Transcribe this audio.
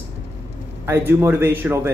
I do motivational videos.